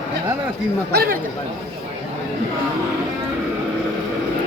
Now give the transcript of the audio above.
না, 3 মাস।